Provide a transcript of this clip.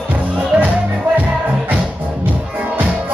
Everywhere.